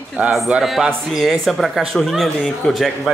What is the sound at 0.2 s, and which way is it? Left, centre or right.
Speech, centre.